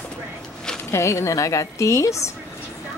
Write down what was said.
Okay, and then I got these.